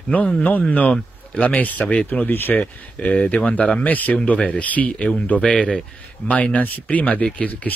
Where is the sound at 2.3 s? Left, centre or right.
Left.